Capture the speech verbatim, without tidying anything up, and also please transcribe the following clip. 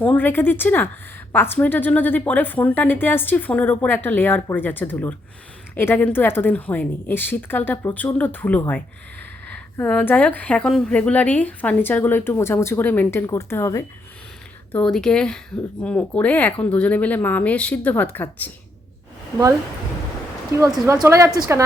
Phone রেখে দিচ্ছি না, পাঁচ মিনিটের জন্য যদি পরে ফোনটা নিতে আসছি, ফোনের ওপর একটা লেয়ার পড়ে যাচ্ছে ধুলোর। এটা কিন্তু এতদিন হয়নি। এই শীতকালটা প্রচণ্ড ধুলো হয়। যাই হোক, এখন রেগুলারই ফার্নিচারগুলো একটু মোছামুছি করে মেনটেন করতে হবে। তো ওদিকে করে এখন দুজনে মিলে মা মেয়ে সিদ্ধ ভাত খাচ্ছি। বল কি বলছিস বল, চলে যাচ্ছিস কেন?